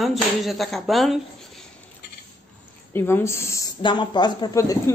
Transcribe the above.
Já tá acabando. E vamos dar uma pausa pra poder comer.